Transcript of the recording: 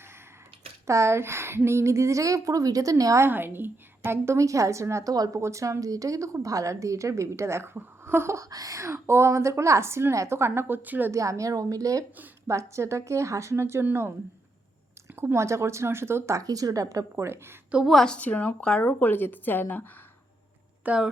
তার নিনি দিদিটাকে পুরো ভিডিওতে নেওয়াই হয়নি, একদমই খেয়াল ছিল না, এত গল্প করছিলাম। দিদিটা কিন্তু খুব ভালো। আর দিদিটার বেবিটা দেখো, ও আমাদের কোলে আসছিল না, এত কান্না করছিল। দিয়ে আমি আর ও মিলে বাচ্চাটাকে হাসানোর জন্য খুব মজা করছিলাম ওর সাথে। ও তাকিয়েছিল ট্যাপ ট্যাপ করে, তবু আসছিল না, কারোর কোলে যেতে চায় না। তা।